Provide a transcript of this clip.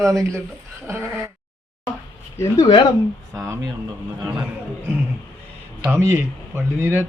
ആണെങ്കിലുണ്ട്. എന്ത് വേണം? സ്വാമിയുണ്ടോ ഒന്ന് കാണാൻ? സ്വാമിയെ പള്ളിനീരാ.